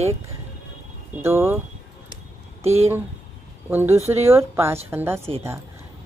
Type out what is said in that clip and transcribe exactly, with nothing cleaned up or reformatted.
एक, दो, तीन, उन दूसरी ओर पांच फंदा सीधा।